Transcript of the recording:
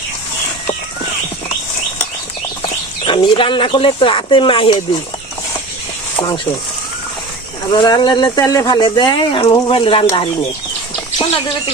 আমি রান্না করলে তো হাতে মাহিয়ে দিই মাংস, আবার রান্না তেলে ফালে দেয়, আমি মোবাইল রান্না হারি নেই।